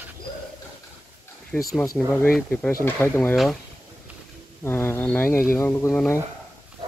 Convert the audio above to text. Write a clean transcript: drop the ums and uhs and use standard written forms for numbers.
Christmas ni bagwi preparation khlai tonglaio. Nai nai di nugwi manai.